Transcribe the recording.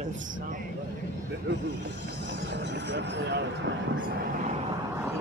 Definitely out of time.